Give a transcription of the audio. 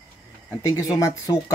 And thank you so much, Suka.